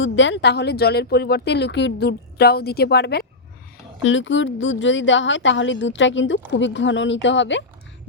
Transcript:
দুধ দেন তাহলে জলের পরিবর্তে লিকুইড দুধটাও দিতে পারবেন। লিকুইড দুধ যদি দেওয়া হয় তাহলে দুধটা কিন্তু খুবই ঘন নিতে হবে।